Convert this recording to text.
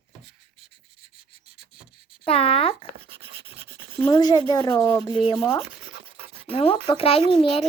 Так, ми вже дороблюємо. Ну, по крайней мере,